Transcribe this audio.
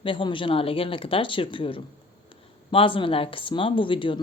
Ve homojen hale gelene kadar çırpıyorum. Malzemeler kısmı bu videonun